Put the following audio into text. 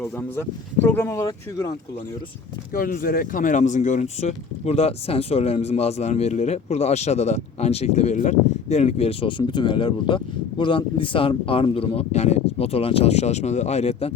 Programımıza. Program olarak QGround kullanıyoruz. Gördüğünüz üzere kameramızın görüntüsü. Burada sensörlerimizin bazılarının verileri. Burada aşağıda da aynı şekilde veriler. Derinlik verisi olsun. Bütün veriler burada. Buradan disarm, arm durumu, yani motorların çalışıp çalışmadığı, ayrıyetten.